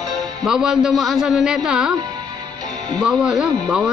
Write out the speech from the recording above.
Bawal dumaan sa Luneta, ha? Bawal, ah. Bawal.